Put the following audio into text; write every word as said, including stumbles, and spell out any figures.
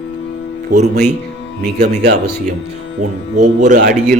பொறுமை மிக மிக அவசியம். உன் ஒவ்வொரு அடியிலும்.